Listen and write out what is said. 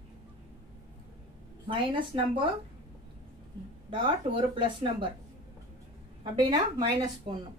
Minus number dot ஒரு plus number அப்படின்னா minus போடணும்.